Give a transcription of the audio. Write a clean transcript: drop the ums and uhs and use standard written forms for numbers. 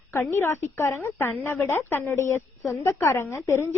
கன்னி ராசிக்காரங்க தன்னை விட தன்னுடைய சொந்தக்காரங்க தெரிஞ்ச